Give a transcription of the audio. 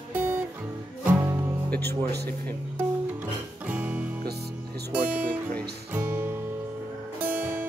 Let's worship Him because He's worthy to be praised.